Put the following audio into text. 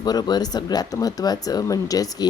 बरोबर सगळ्यात महत्त्वाचं म्हणजेच की.